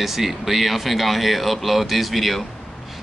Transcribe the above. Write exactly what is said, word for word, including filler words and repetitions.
That's it. But yeah, I'm finna go ahead and upload this video.